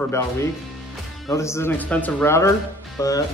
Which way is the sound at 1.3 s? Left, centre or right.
Centre.